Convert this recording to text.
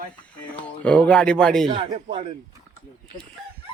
हो, गाडी पाडील. पाडेल.